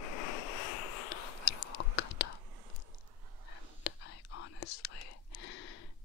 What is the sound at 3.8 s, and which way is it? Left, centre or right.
Whispering, left.